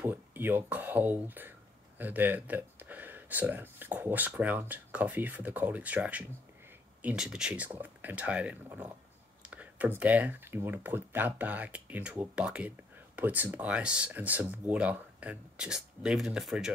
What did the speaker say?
Put your cold, the sort of coarse ground coffee for the cold extraction into the cheesecloth and tie it in or not. From there, you want to put that bag into a bucket, put some ice and some water, and just leave it in the fridge.